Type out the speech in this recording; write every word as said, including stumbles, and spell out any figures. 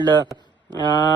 अं,